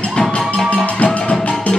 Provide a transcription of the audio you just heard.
(no speech)